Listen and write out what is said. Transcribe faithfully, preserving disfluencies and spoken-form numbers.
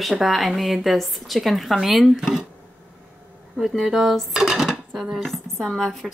Shabbat, I made this chicken chamin with noodles. So there's some left for